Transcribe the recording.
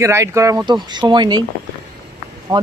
Ride করার মতো সময় নেই।